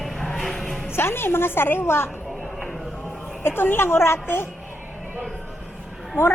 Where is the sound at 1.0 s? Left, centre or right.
Left.